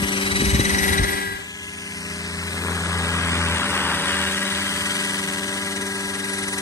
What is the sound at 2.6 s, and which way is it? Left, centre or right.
Vehicle, left.